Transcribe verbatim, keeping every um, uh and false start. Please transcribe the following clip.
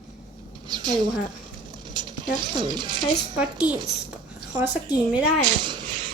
ไม่รู้ฮะ แล้วผมใช้สกอตกี คอสกรีนไม่ได้อะ